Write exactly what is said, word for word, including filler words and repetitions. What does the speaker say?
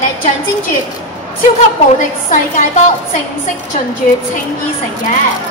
咧，象徵住超級無敵世界波正式進駐青衣城嘅。